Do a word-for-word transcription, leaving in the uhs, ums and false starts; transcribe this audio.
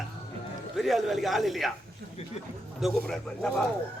பெரிய ஆள் வேலைக்கு ஆள் இல்லையா? இதோ கூப்பிடுறாரு பாரு. என்னப்பா?